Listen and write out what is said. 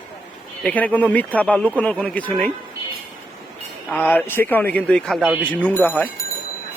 এখানে কোনো মিথ্যা বা লুকানোর কোনো কিছু নেই, আর সে কারণে কিন্তু এই খালটা আরো বেশি নোংরা হয়।